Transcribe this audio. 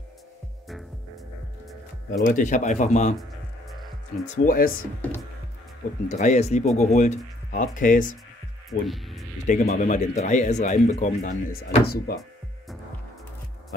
Ja Leute, ich habe einfach mal ein 2S und ein 3S Lipo geholt, Hardcase. Und ich denke mal, wenn wir den 3S reinbekommen, dann ist alles super.